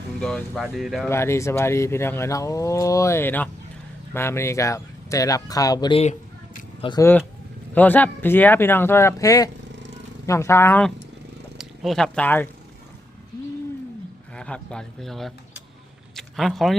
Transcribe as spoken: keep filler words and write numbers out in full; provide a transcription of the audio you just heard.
โดยสบายดีเด้อ สบายดีสบายดีพี่น้องเอ้ยเนาะโอ้ยเนาะ มามื้อนี้ก็ได้รับข่าวบ่ดี ก็คือโทรศัพท์พี่เสียพี่น้องโทรศัพท์เพ น้องชายเฮา โทรศัพท์ตาย หาครับบาดพี่น้องเอ้ย ฮะขอ